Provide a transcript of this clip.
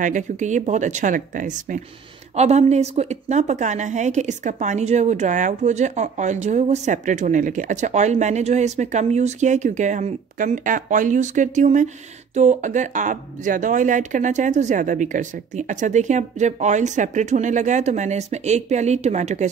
आएगा क्योंकि ये बहुत अच्छा लगता है इसमें। अब हमने इसको इतना पकाना है कि इसका पानी जो है वो ड्राई आउट हो जाए और ऑयल जो है वो सेपरेट होने लगे। अच्छा, ऑयल मैंने जो है इसमें कम यूज़ किया है क्योंकि हम कम ऑयल यूज़ करती हूँ मैं, तो अगर आप ज़्यादा ऑयल ऐड करना चाहें तो ज़्यादा भी कर सकती हैं। अच्छा देखें, अब जब ऑयल सेपरेट होने लगा है तो मैंने इसमें एक प्याली टमाटो।